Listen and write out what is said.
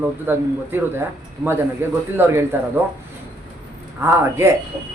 ಉದ್ದುದಾಗಿ ನಿಮ್ಗೆ ಗೊತ್ತಿರುತ್ತೆ, ತುಂಬ ಜನಕ್ಕೆ ಗೊತ್ತಿಲ್ಲದವ್ರಿಗೆ ಹೇಳ್ತಾ ಇರೋದು. ಹಾಗೆ.